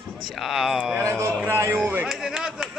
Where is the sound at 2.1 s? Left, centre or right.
Centre.